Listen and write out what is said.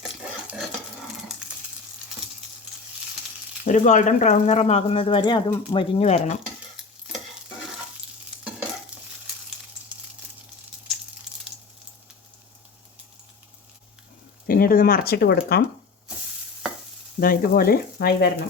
ഒരു golden brown നിറമാകുന്നത് വരെ അത് മൊരിഞ്ഞു വരണം. പിന്നീട് ഇത് മറിച്ചിട്ട് കൊടുക്കാം. ഇതാ ഇതുപോലെ ആയി വരണം.